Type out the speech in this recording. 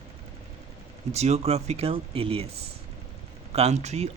Geographical alias, country.